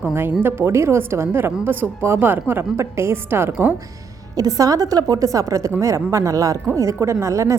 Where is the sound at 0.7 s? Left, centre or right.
Right.